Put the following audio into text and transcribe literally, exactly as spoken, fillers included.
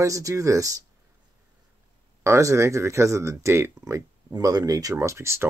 Why does it do this? Honestly, I think that because of the date, like Mother Nature must be stoned.